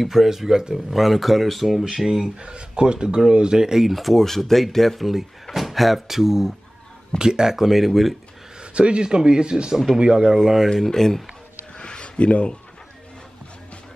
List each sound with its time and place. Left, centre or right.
0.0 s speech: centre
0.8 s speech: centre
1.9 s speech: right
2.4 s speech: right
3.8 s speech: centre
4.2 s speech: centre
5.0 s speech: centre
7.2 s speech: right; by 8.2 s centre
8.7 s speech: right
10.1 s speech: centre
10.9 s speech: centre
11.8 s a sound: left